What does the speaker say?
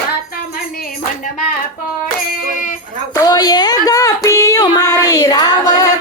વાત મને મનમાં પડે. તો એ ગોપીઓ મારી રાવલ.